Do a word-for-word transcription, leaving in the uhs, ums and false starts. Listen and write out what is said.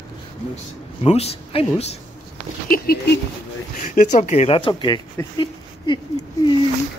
Moose. Moose? Hi, Moose. It's okay. That's okay.